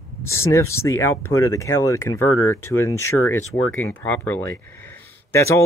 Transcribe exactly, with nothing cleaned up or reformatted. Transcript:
Sniffs the output of the catalytic converter to ensure it's working properly. That's all.